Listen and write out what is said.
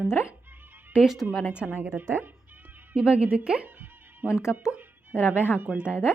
ಅಂದರೆ ಟೇಸ್ಟ್ ತುಂಬಾ ಚೆನ್ನಾಗಿರುತ್ತೆ. ಇವಾಗ ಇದಕ್ಕೆ 1 ಕಪ್ಪು ರವೆ ಹಾಕ್ಕೊಳ್ತಾ ಇದೆ.